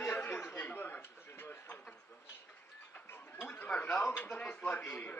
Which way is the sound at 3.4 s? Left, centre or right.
Left.